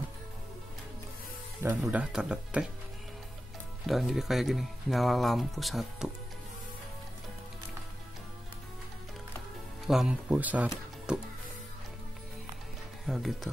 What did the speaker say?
Dan udah terdetek. Dan jadi kayak gini, nyala lampu satu. Lampu satu. Ya gitu.